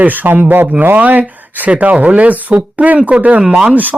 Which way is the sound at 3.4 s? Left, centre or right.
Centre.